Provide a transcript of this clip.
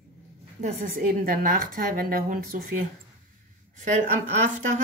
Das ist eben der Nachteil, wenn der Hund so viel Fell am After hat.